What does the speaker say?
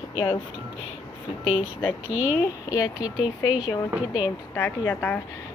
E aí eu fritei esse daqui. E aqui tem feijão aqui dentro, tá? Que já tá.